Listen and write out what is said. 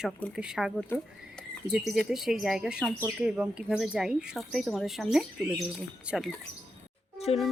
সকলকে স্বাগত। যেতে যেতে সেই জায়গা সম্পর্কে এবং কিভাবে যাই সবটাই তোমাদের সামনে তুলে ধরবো। চলো চলুন।